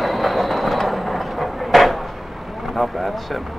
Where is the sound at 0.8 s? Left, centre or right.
Centre.